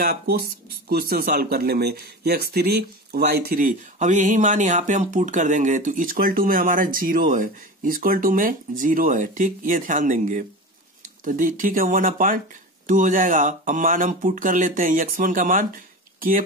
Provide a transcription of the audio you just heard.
आपको question solve करने में। x3 y3, अब यही मान यहाँ पे हम पुट कर देंगे तो इक्वल टू में हमारा 0 है, इक्वल टू में 0 है, ठीक, ये ध्यान देंगे तो ठीक है 1/2 हो जाएगा। अब मान हम पुट कर लेते हैं, x1 का मान k।